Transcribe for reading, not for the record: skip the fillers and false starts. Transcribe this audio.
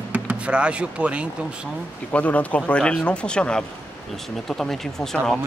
Frágil, porém tem um som E quando o Nando comprou ele, ele não funcionava. Um instrumento totalmente infuncional.